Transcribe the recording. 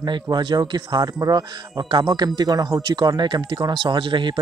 ନାହିଁ କୁହାଯାଉ କି ଫାର୍ମର କାମ କେମିତି କ'ଣ ହେଉଛି, କ'ଣ ନାହିଁ, କେମିତି କ'ଣ ସହଜରେ ହେଇପାରିବ।